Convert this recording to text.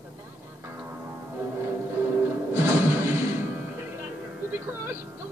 We'll be crushed!